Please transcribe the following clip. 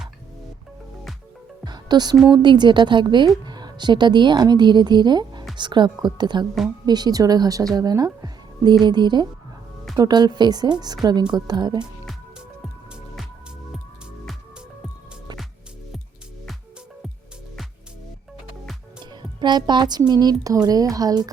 তো স্মুথ দিক যেটা থাকবে সেটা দিয়ে আমি ধীরে ধীরে স্ক্রাব করতে থাকবো, বেশি জোরে ঘষা যাবে না, ধীরে ধীরে টোটাল ফেসে স্ক্রাবিং করতে হবে। প্রায় 5 মিনিট ধরে হালকা।